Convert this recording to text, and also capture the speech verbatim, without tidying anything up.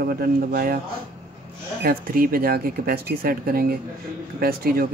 Button दबाया, F three पे जाके कैपेसिटी सेट करेंगे। कैपेसिटी जो।